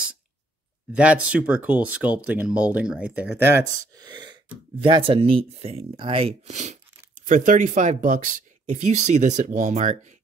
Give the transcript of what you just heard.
That's super cool sculpting and molding right there. That's a neat thing. For 35 bucks, if you see this at Walmart,